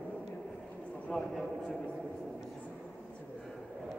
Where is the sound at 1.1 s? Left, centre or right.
Left.